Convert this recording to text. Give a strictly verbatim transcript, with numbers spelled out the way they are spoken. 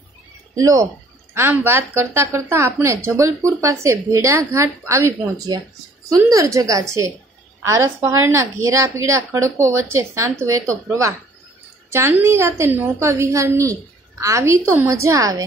લો, આમ વાત કરતાં કરતાં આપણે જબલપુર પાસે ભેડાઘાટ આવી પહોંચ્યા. સુંદર જગા છે. આરસ પહાડના ઘેરા પીળા ખડકો વચ્ચે શાંત વહેતો પ્રવાહ. ચાંદની રાતે નૌકાવિહારની આવી તો મજા આવે.